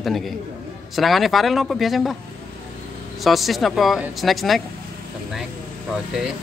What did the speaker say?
Ngeten iki. Senengane Farel napa biasa, Mbah? Sosis napa snack-snack? Snack, sosis.